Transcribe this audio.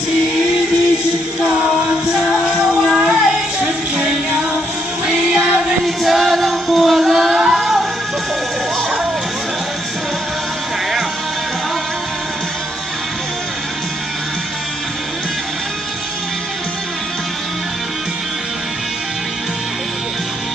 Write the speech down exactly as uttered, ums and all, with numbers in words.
ที่ที่ฉันกอดเธอไว้ฉันแค่เหงาไม่อยากให้เธอต้องปวดร้าว ไหนอ่ะ